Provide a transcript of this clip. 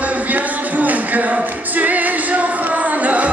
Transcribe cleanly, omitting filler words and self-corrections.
Reviens mon cœur, suis-je enfin un homme?